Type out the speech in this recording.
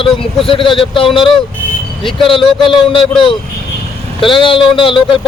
ముక్కుసూటిగా చెప్తా ఉన్నారు. ఇక్కడ లోకల్లో ఉన్న ఇప్పుడు తెలంగాణలో ఉన్న లోకల్.